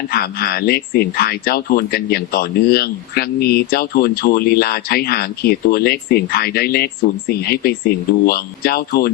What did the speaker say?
ถามหาเลขเสี่ยงทายเจ้าโทนกันอย่างต่อเนื่อง ครั้งนี้เจ้าโทนโชว์ลีลาใช้หางเขี่ยตัวเลขเสี่ยงทายได้เลข 04 ให้ไปเสี่ยงดวง เจ้าโทน